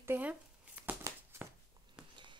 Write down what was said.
हैं।